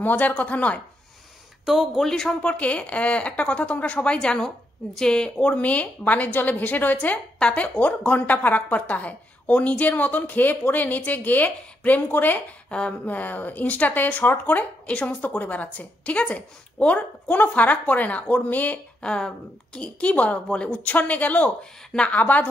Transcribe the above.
মজার কথা নয়। তো গোল্ডি সম্পর্কে একটা কথা তোমরা সবাই জানো যে ওর মেয়ে বানের জলে ভেসে রয়েছে, তাতে ওর ঘন্টা ফারাক পড়তা হয়। ও নিজের মতন খেয়ে পড়ে নেচে গেয়ে প্রেম করে ইনস্টাতে শর্ট করে এই সমস্ত করে বেড়াচ্ছে, ঠিক আছে? ওর কোনো ফারাক পড়ে না। ওর মেয়ে কি বলে উচ্ছন্নে গেল না আবাদ।